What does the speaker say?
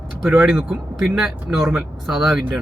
പരിപാടി നിൽക്കും. പിന്നെ നോർമൽ സാധാ വിൻഡാണ്.